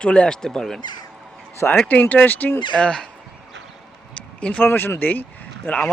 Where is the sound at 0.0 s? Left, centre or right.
Centre.